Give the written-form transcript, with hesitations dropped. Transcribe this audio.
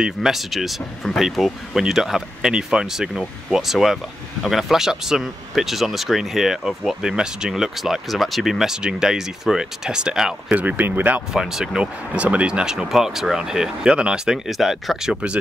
Messages from people when you don't have any phone signal whatsoever. I'm going to flash up some pictures on the screen here of what the messaging looks like, because I've actually been messaging Daisy through it to test it out, because we've been without phone signal in some of these national parks around here. The other nice thing is that it tracks your position.